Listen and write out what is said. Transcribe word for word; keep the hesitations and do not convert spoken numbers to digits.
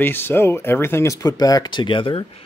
So everything is put back together.